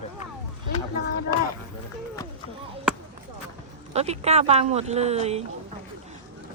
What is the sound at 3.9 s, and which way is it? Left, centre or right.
Speech, right.